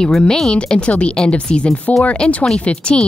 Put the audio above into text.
He remained until the end of season 4 in 2015.